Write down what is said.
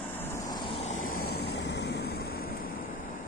(no speech)